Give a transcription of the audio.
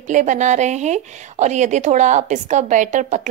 बना रहे हैं। और यदि थोड़ा आप इसका बैटर पतला